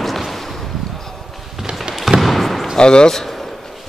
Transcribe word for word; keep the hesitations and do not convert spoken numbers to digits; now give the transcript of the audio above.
Azaz.